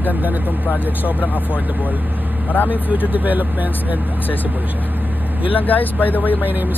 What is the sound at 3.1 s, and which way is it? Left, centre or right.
Speech, right.